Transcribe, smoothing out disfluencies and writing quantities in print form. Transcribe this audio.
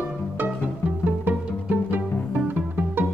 (no speech)